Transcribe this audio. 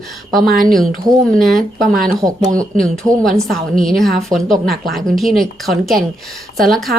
ประมาณ1ทุ่มนะประมาณ6โมง1ทุ่มวันเสาร์นี้นะคะ ฝนตกหนักหลายพื้นที่ในขอนแก่นสารคาม